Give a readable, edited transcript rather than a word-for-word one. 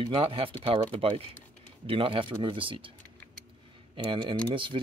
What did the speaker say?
Do not have to power up the bike. Do not have to remove the seat. And in this video,